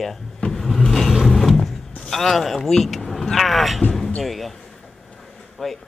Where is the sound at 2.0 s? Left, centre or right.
Centre.